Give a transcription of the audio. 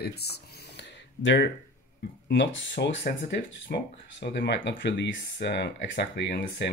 They're not so sensitive to smoke, so they might not release exactly in the same